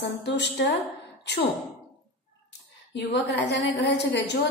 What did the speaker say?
સંતુષ્ટ છું. યુવક રાજાને કહે છે કે જો